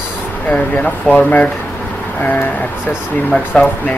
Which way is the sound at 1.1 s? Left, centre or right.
Left.